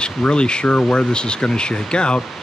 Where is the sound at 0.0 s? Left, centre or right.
Left.